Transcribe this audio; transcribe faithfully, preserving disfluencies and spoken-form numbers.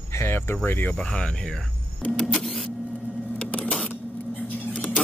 Have the radio behind here.